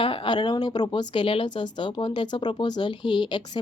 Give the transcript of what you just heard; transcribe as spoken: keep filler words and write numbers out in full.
अर्णवने propose केलेलंच असतं, पण त्याचं प्रपोजल ही ॲक्सेप्ट.